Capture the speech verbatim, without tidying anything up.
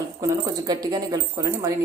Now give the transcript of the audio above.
కలుపుకున్నాను. కొంచెం గట్టిగానే కలుపుకోవాలండి, మరి.